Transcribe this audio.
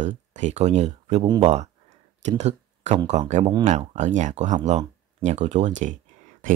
Thì coi như phía bún bò chính thức không còn cái bóng nào ở nhà của Hồng Loan nha cô chú anh chị. Thì.